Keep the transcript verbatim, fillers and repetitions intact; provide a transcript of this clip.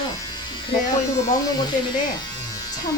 그래요. 그거 먹는 것 때문에 참.